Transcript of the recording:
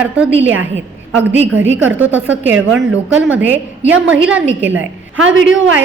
पदार्थ दिले आहेत. अगदी घरी करतो तसं केळवण लोकलमध्ये या महिलांनी केलंय. हा व्हिडिओ.